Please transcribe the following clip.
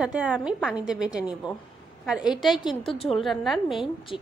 সাথে আমি পানি দিয়ে বেটে নিব। আর এটাই কিন্তু ঝোল রান্নার মেইন ট্রিক।